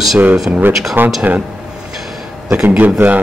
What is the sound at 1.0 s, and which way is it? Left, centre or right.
Speech, right.